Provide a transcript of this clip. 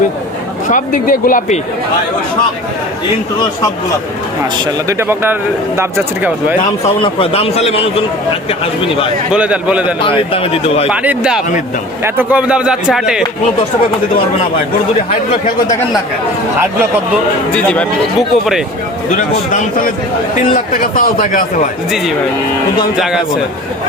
সব দিক দিয়ে গোলাপি। ভাই, ও সব ইন্টারনাল সব গোলাপ। মাশাআল্লাহ, দুইটা বকনার দাম চাচ্ছেন কেমন ভাই? দাম চাও না ভাই, দাম চালে মানুষজন আজকে হাসবেনি ভাই। বলে দেন, বলে দেন ভাই। পানির দামে দিতে ভাই। পানির দাম? পানির দাম। এত কম দাম যাচ্ছে হাটে। কোনো 10 টাকা দিতে পারবে না ভাই। গরু দুটি হাইট গুলো খেয়াল করে দেখেন না কেন, হাইট গুলো কত? জি জি ভাই, বুক উপরে। দুটা গরুর দাম চালে 3 লাখ টাকা চাওয়া জায়গা আছে ভাই। জি জি ভাই, কিন্তু আমি চাইবো জায়গা আছে। না।